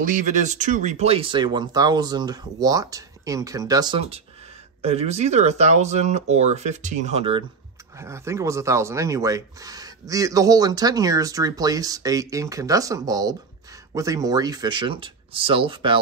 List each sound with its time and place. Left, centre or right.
0.0 s speech: right